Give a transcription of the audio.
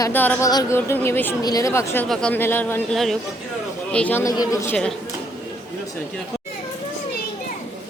Yerde arabalar gördüğüm gibi şimdi ileri bakacağız, bakalım neler var neler yok. Heyecanla girdik içeri.